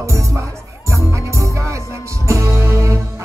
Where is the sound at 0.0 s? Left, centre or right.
Right.